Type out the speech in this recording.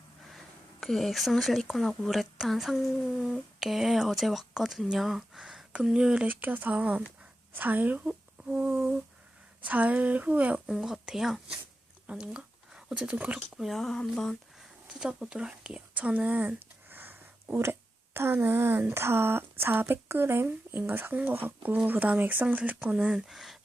그 액상 실리콘하고 우레탄 산 게 어제 왔거든요. 금요일에 시켜서 4일 후에 온 것 같아요. 아닌가? 어쨌든 그렇고요. 한번 뜯어보도록 할게요. 저는 우레탄은 400g인가 산 것 같고, 그 다음에 액상 실리콘은